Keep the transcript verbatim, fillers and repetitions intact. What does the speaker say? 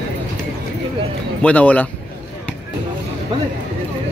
Buena bola.